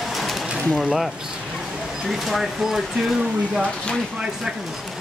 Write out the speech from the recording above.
More laps. 3, 5, 4, 2. We got 25 seconds.